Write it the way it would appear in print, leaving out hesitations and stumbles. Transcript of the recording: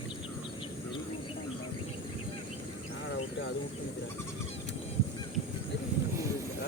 நாடா விட்டு அது விட்டு நிற்கிறேன்.